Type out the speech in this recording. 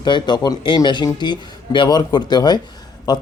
হয় তখন এই মেশিনটি ব্যবহার করতে হয়।